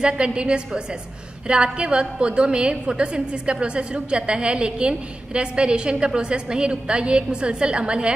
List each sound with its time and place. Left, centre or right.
0.0 s a woman's voice: centre